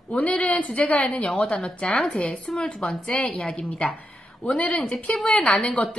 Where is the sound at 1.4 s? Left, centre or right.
Centre.